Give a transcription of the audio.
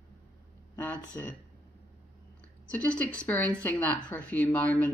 That's it. So just experiencing that for a few moments.